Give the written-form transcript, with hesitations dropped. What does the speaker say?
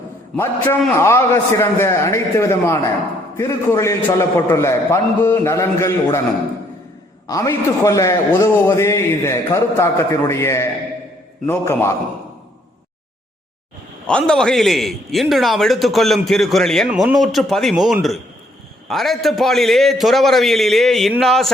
மற்றும் ஆக சிறந்த அனைத்து விதமான திருக்குறளில் சொல்லப்பட்டுள்ள பண்பு நலன்கள் உடனும் அமைத்து கொள்ள உதவுவதே இந்த கருத்தாக்கத்தினுடைய நோக்கமாகும். அந்த வகையிலே இன்று நாம் எடுத்துக்கொள்ளும் திருக்குறள் எண் 313. அறத்துப்பாலிலே துறவறவியலிலே இன்னா.